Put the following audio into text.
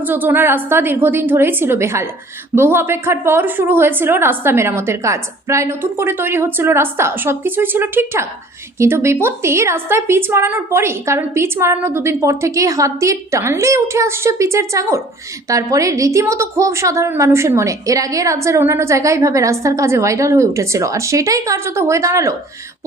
যোজনা রাস্তা দীর্ঘদিন ধরেই ছিল বেহাল। বহু অপেক্ষার পর শুরু হয়েছিল রাস্তা মেরামতের কাজ। প্রায় নতুন করে তৈরি হচ্ছিল রাস্তা, সবকিছুই ছিল ঠিকঠাক। কিন্তু বিপত্তি রাস্তায় পিচ মারানোর পরেই, কারণ পিচ মারানোর দুদিন পর থেকেই হাত দিয়ে টানলেই উঠে আসছে পিচের চাঙড়। তারপরে রীতিমতো ক্ষোভ সাধারণ মানুষের মনে। এর আগে রাজ্যের অন্যান্য জায়গায় এইভাবে রাস্তার কাজে ভাইরাল হয়ে উঠেছিল, আর সেটাই কার্যত হয়ে দাঁড়ালো।